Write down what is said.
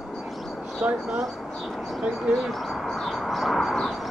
Straighten up. Thank you.